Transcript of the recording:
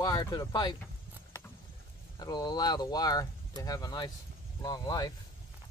Wire to the pipe. That'll allow the wire to have a nice long life.